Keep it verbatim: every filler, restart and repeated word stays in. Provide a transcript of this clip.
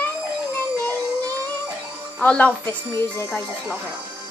I love this music, I just love it.